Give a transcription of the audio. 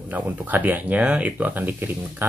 Nah, untuk hadiahnya itu akan dikirimkan.